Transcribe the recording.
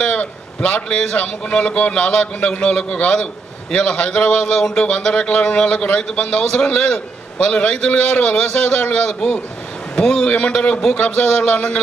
ప్లాట్లు వేసి అమ్ముకున్న వాళ్ళకో నాలాకుండా ఉన్న వాళ్ళకో కాదు. ఇలా హైదరాబాద్లో ఉంటూ 100 ఎకరాలు ఉన్న వాళ్ళకు రైతు బంధు అవసరం లేదు. వాళ్ళు రైతులు కాదు, వాళ్ళు వ్యవసాయదారులు కాదు, భూ ఏమంటారు, భూ కబ్జాదారులు అన్నంగా.